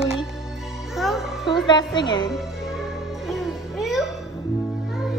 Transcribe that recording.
Huh? Who's that singing? You.